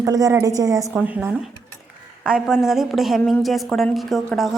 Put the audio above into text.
సింపుల్గా రెడీ చేసేసుకుంటున్నాను. అయిపోయింది కదా. ఇప్పుడు హెమ్మింగ్ చేసుకోవడానికి ఇక్కడ.